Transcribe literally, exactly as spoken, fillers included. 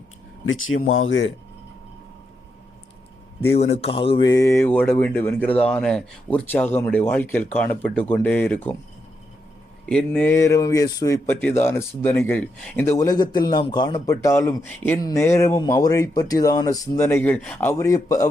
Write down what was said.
நிச்சயமாக தேவனுக்காகவே ஓட வேண்டும் என்கிறதான உற்சாகம் நம்முடைய வாழ்க்கையில் காணப்பட்டு கொண்டே இருக்கும். எந்நேரமும் இயேசுவை பற்றியதான சிந்தனைகள். இந்த உலகத்தில் நாம் காணப்பட்டாலும் எந்நேரமும் அவரை பற்றியதான சிந்தனைகள், அவரை.